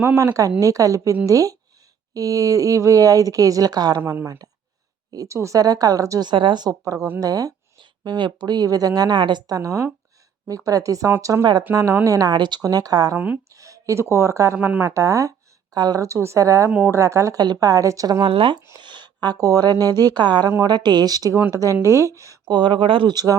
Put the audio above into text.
మనకు అన్నీ కలిపింది ఇవి 5 కేజీల కారం అనమాట. చూసారా కలర్ చూసారా, సూపర్గా ఉంది. మేము ఎప్పుడు ఈ విధంగానే ఆడిస్తాను. మీకు ప్రతి సంవత్సరం పెడుతున్నాను నేను ఆడించుకునే కారం. ఇది కూర కారం అనమాట. కలర్ చూసారా, 3 రకాలు కలిపి ఆడించడం వల్ల ఆ కూర అనేది కారం కూడా టేస్టీగా ఉంటుందండి. కూర కూడా రుచిగా.